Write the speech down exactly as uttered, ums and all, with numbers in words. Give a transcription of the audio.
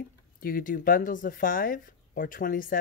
You could do bundles of five or twenty-seven.